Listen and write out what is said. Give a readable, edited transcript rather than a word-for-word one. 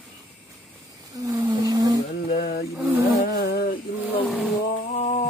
Asyhadu an la ilaha illallah.